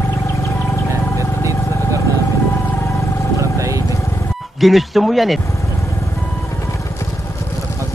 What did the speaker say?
Ayan, ganito dito sa lugar namin. Sobrang tahimik. Ginusto mo yan eh. Sarap.